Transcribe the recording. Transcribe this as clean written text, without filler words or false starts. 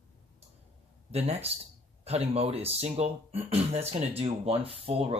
The next cutting mode is single. That's going to do one full